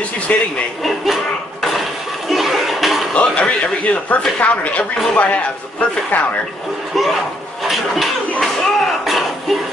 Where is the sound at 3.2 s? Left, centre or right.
Left.